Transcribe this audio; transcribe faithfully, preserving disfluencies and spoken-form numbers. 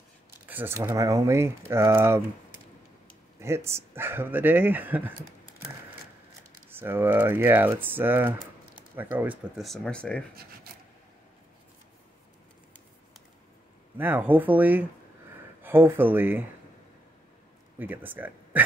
Because it's one of my only um, hits of the day. So, uh, yeah, let's, uh, like always, put this somewhere safe. Now, hopefully, hopefully, we get this guy.